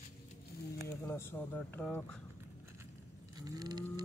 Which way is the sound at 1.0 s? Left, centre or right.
Centre.